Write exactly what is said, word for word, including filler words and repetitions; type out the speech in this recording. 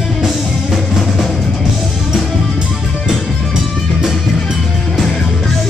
(no speech)